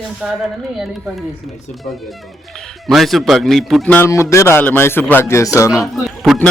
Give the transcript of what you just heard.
ఏం కాదని అని పని చేసింది. మైసూర్ పాక్ నీ పుట్నాల ముద్దే రాలే, మైసూర్ పాక్ చేస్తాను. పుట్టిన.